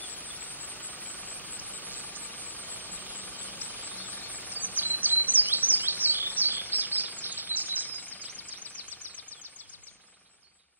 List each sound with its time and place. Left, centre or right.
1.6 s vehicle: left
4.7 s chirp: right
7.9 s a sound: left